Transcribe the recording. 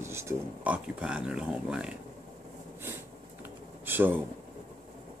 Are still occupying their homeland. So,